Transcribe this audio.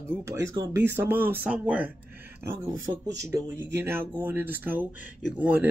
Group. It's gonna be some of them somewhere. I don't give a fuck what you're doing. You're getting out, going in the store. You're going in.